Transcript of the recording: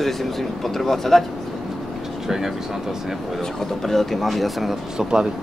Že si musím potrebovať sadať? Čo inak by som to asi nepovedal. Choď do prdele, ty mladý zasraná soplavý.